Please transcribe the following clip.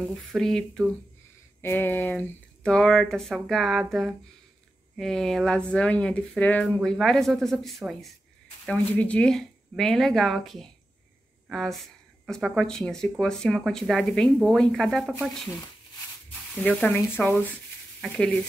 Frito, torta salgada, lasanha de frango e várias outras opções. Então, dividi bem legal aqui os pacotinhos. Ficou assim uma quantidade bem boa em cada pacotinho. Entendeu? Também só aqueles.